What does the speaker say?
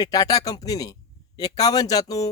ટાટા કંપનીની 51 જાતનું.